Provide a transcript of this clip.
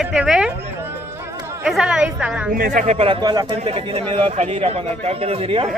TV. Esa es la de Instagram. Un mensaje para toda la gente que tiene miedo a salir a conectar, ¿qué les diría?